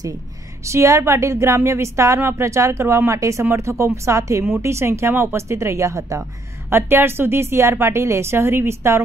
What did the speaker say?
CR Patil ગ્રામ્ય વિસ્તારમાં પ્રચાર કરવા માટે સમર્થકો સાથે મોટી સંખ્યામાં ઉપસ્થિત રહ્યા હતા. અત્યાર સુધી સીઆર પાટીલે શહેરી વિસ્તારો.